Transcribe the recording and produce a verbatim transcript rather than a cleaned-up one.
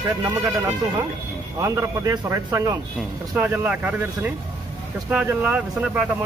పేరు నిమ్మగడ్డ నరసింహ, ఆంధ్రప్రదేశ్ రైతు సంఘం కృష్ణా జిల్లా కార్యదర్శిని. కృష్ణా జిల్లా విస్సన్నపేట.